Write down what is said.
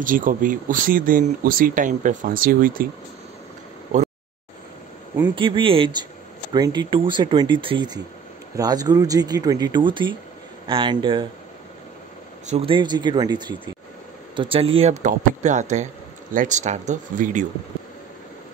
जी को भी उसी दिन उसी टाइम पे फांसी हुई थी और उनकी भी एज 22 से 23 थी। राजगुरु जी की 22 थी एंड सुखदेव जी की 23 थी। तो चलिए अब टॉपिक पे आते हैं। Let's start the video.